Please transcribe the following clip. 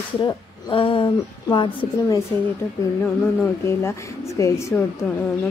Teacher വാട്സപ്പിൽ message ഇട്ടു. പിന്നെ ഒന്നും നോക്കിയില്ല, സ്കെച്ച് കൊടുത്തു വന്നു.